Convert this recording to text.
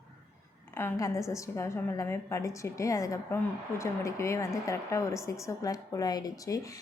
கந்த சஷ்டி கவசம் எல்லாமே படிச்சுட்டு அதுக்கப்புறம் பூஜை முடிக்கவே வந்து கரெக்டாக ஒரு 6 o'clock போல் ஆகிடுச்சி.